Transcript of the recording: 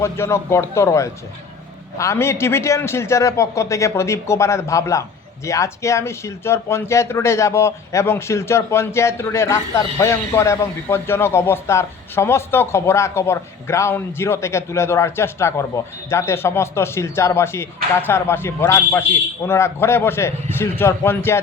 বিপজ্জনক গর্ত রয়েছে। আমি TV10 শিলচরের পক্ষ থেকে প্রদীপ কুমার ভাবলাম যে আজকে আমি শিলচর পঞ্চায়েত রোডে যাব এবং শিলচর পঞ্চায়েত রোডে রাস্তার ভয়ঙ্কর এবং বিপজ্জনক অবস্থার সমস্ত খবরাখবর গ্রাউন্ড জিরো থেকে তুলে ধরার চেষ্টা করব, যাতে সমস্ত শিলচরবাসী, কাছাড়বাসী, বরাকবাসী ওনারা ঘরে বসে শিলচর পঞ্চায়েত।